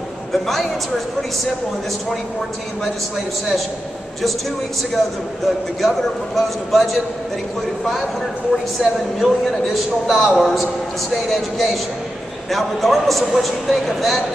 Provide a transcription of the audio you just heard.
But my answer is pretty simple in this 2014 legislative session. Just 2 weeks ago, the governor proposed a budget that included $547 million additional dollars to state education. Now, regardless of what you think of that